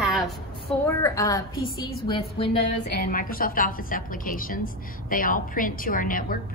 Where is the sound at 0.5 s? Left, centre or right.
Centre.